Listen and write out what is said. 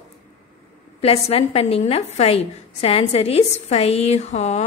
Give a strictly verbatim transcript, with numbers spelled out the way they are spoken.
plus one பண்ணிங்கன்னா five. So answer is five.